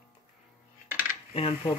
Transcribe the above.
And pull